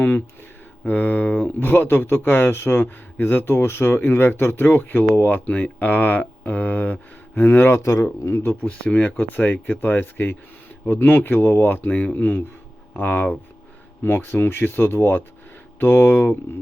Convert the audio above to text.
Багато хто каже, що із-за того, що інвертор 3 кВт, а генератор, допустим, як оцей китайський, 1 кВт, ну, а максимум 600 Вт, то.